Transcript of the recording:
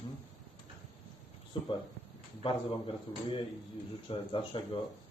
Super. Bardzo Wam gratuluję i życzę dalszego.